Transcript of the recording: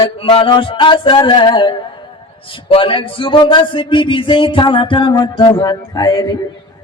মানুষ আছে রে, অনেক যুবক আছে, বিবি যেই থালাটার মধ্যে ভাত খায় রে।